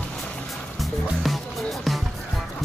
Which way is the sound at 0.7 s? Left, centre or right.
Centre.